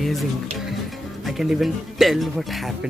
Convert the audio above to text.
Amazing. I can't even tell what happened.